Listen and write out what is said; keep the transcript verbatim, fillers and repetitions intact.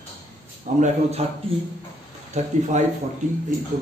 আমরা এখন thirty thirty five forty এই।